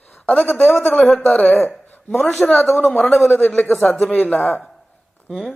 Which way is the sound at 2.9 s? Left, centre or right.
Left.